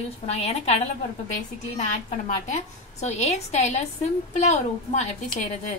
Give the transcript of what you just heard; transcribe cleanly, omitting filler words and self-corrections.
Use பண்ணுவாங்க. ஏன்னா கடலை பருப்பு பேசிக்லி நான் ஆட் பண்ண மாட்டேன். ஸோ ஏ ஸ்டைலில் சிம்பிளாக ஒரு உப்புமா எப்படி செய்யறது.